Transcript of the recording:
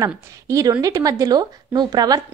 ఈ రెండిటి మధ్యలో నువ్వు